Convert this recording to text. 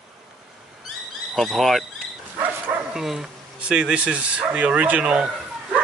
of height. See, this is the original.